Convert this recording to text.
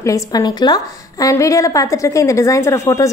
Place பண்ணிக்கலாம். And வீடியோவில் பார்த்துட்டு இருக்க இந்த டிசைன்ஸோட ஃபோட்டோஸ்.